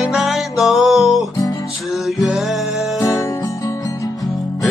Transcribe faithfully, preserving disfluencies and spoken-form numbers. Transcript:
I know 是缘。